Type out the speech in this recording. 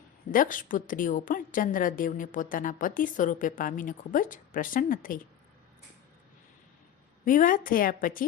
દક્ષ પુત્રીઓ પણ ચંદ્રદેવને પોતાના પતિ સ્વરૂપે પામીને ખૂબ જ પ્રસન્ન થઈ. વિવાહ થયા પછી.